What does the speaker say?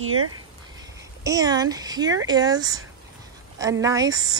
Here, and here is a nice